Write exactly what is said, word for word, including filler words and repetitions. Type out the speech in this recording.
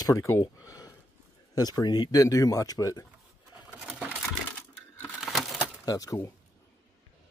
It's pretty cool. That's pretty neat. Didn't do much, but that's cool.